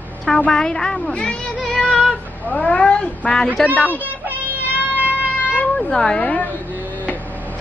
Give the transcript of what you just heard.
Chào bà đi đã. Bà thì chân đau. Ôi giời ấy.